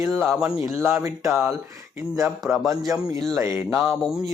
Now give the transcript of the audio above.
அவன் இல்லாவிட்டால் இந்த பிரபஞ்சம் இல்லை, நாமும்.